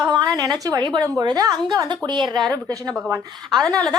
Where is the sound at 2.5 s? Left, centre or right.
Right.